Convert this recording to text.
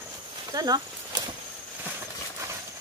Sana.